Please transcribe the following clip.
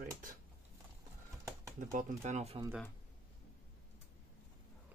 The bottom panel from the